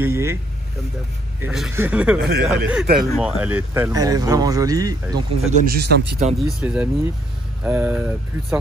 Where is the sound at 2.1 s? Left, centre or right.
Right.